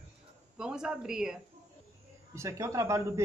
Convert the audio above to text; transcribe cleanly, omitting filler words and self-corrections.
Vamos abrir. Isso aqui é o trabalho do